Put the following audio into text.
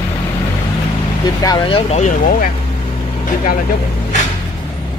Chim cao lên nhớ đổ vô bố nha. Chim cao lên chút.